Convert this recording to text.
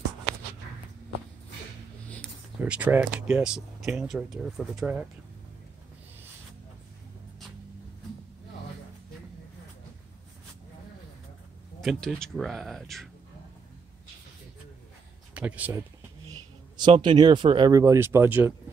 There's track gas cans right there for the track. Vintage garage. Like I said, something here for everybody's budget.